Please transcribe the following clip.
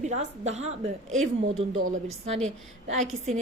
Biraz daha böyle ev modunda olabilirsin. Hani belki seni